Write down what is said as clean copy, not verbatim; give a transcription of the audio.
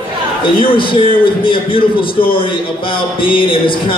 And you were sharing with me a beautiful story about being in this